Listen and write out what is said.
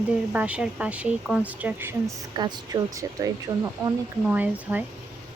আমাদের বাসার পাশেই কনস্ট্রাকশনস কাজ চলছে, তো এর জন্য অনেক নয়েজ হয়।